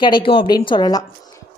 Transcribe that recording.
கிடைக்கும் அப்படின்னு சொல்லலாம்.